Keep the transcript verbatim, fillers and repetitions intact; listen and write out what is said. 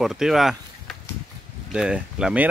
Deportiva de La Mira.